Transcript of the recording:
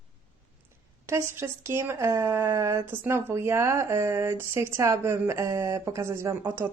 Cześć wszystkim, to znowu ja. Dzisiaj chciałabym pokazać Wam oto